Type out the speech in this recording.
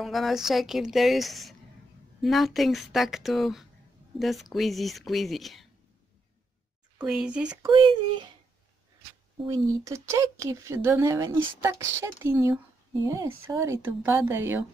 I'm gonna check if there is nothing stuck to the squeezy squeezy. Squeezy squeezy. We need to check if you don't have any stuck shit in you. Yeah, sorry to bother you.